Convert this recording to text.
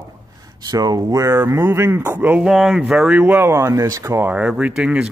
So we're moving along very well on this car. Everything is